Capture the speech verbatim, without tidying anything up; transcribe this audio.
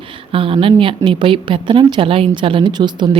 ఆ అనన్య నీపై పెత్తనం చలాయించాలని చూస్తుంది.